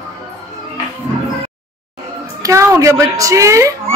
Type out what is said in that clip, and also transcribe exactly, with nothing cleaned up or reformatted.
क्या हो गया बच्चे?